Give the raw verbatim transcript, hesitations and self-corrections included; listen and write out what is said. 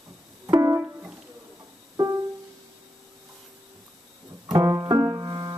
(no speech)